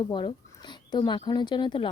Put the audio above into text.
বড়। তো মাখানোর জন্য তো।